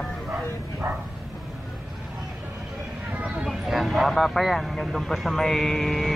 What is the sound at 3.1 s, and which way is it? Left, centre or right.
Speech, centre.